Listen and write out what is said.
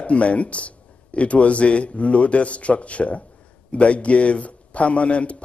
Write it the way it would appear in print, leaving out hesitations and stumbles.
Meant it was a loaded structure that gave permanent.